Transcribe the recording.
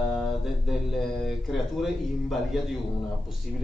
delle creature in balia di una possibile